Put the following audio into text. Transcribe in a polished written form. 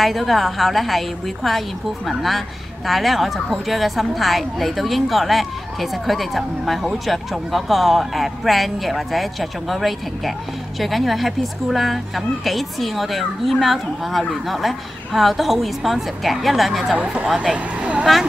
帶到嘅學校咧係 require improvement 啦，但係咧我就抱咗一個心態嚟到英國咧，其實佢哋就唔係好着重嗰個 brand 嘅，或者着重個 rating 嘅，最緊要係 happy school 啦。咁幾次我哋用 email 同學校聯絡咧，學校都好 responsive 嘅，一兩日就會覆我哋。班。